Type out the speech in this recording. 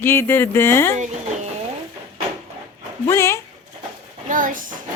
Giydirdin. Böyle. Bu ne? Loş.